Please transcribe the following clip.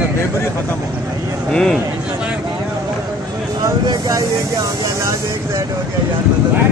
Labour ही खत्म हो गई। हमने कहा ये क्या हो गया, लाज एक साइड हो गया यार। मतलब।